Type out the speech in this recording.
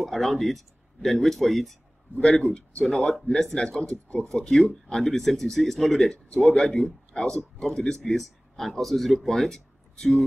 Around it, then wait for it. Very good. So now what next thing, I come to for Q and do the same thing. See, it's not loaded. So what do I do? I also come to this place and also 0.2.